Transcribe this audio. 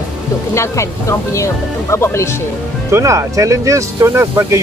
Untuk kenalkan kita orang punya about Malaysia. Chona, challenges Chona sebagai